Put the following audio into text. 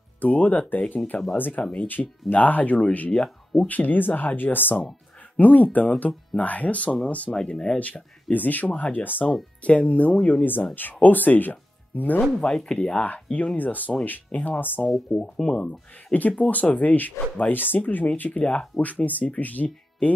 Toda técnica, basicamente, na radiologia utiliza radiação. No entanto, na ressonância magnética, existe uma radiação que é não ionizante, ou seja, não vai criar ionizações em relação ao corpo humano e que, por sua vez, vai simplesmente criar os princípios de